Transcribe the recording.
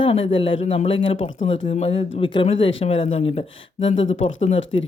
ഇതെല്ലാവരും നമ്മളിങ്ങനെ പുറത്ത് നിർത്തി. വിക്രമിന് ദേഷ്യം വരാൻ തുടങ്ങിയിട്ട് ഇതെന്താ ഇത് പുറത്ത് നിർത്തി.